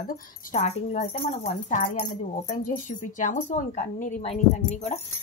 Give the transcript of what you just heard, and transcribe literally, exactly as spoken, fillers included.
స్టార్టింగ్లో అయితే మనం వన్ శారీ అనేది ఓపెన్ చేసి చూపించాము. సో ఇంకా అన్ని రిమైనింగ్ అన్నీ కూడా.